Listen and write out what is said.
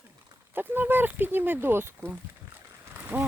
Так наверх підніми доску. О.